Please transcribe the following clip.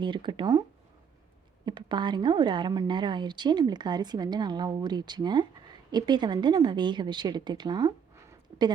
இருக்கட்டும். இப்போ பாருங்கள், ஒரு அரை மணி நேரம் ஆயிடுச்சு. நம்மளுக்கு அரிசி வந்து நல்லா ஊறிடுச்சுங்க. இப்போ இதை வந்து நம்ம வேக வச்சு எடுத்துக்கலாம். இப்போ இதை